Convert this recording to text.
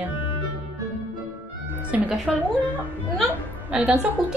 ¿Se me cayó alguna? No, alcanzó justito.